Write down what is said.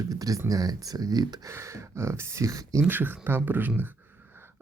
Відрізняється від всіх інших набережних.